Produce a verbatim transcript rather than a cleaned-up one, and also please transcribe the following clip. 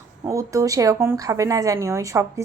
ও তো সেরকম খাবে না জানি, ওই সব কিছু।